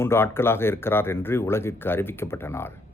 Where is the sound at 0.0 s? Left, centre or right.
Centre.